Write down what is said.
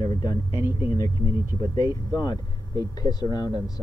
Never done anything in their community, but they thought they'd piss around on